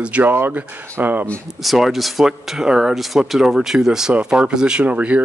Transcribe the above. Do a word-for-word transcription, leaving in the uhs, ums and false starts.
Jog. Um, so I just flicked, or I just flipped it over to this uh, far position over here.